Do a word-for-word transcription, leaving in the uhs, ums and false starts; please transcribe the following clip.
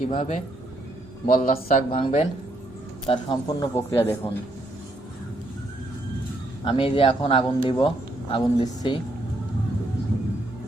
কিভাবে বল্লার চাক ভাঙবেন তার সম্পূর্ণ প্রক্রিয়া দেখুন। আমি যে এখন আগুন দিব, আগুন দিচ্ছি।